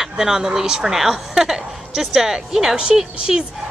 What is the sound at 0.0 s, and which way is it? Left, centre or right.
Speech, centre.